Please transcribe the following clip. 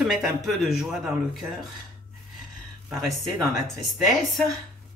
Mettre un peu de joie dans le cœur, pas rester dans la tristesse.